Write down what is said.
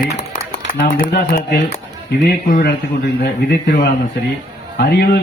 நாம் விருதாசலத்தில் இதே குழு நடத்தி கொண்டிருந்த விதை திருவிழா சரி, அரியலூர்.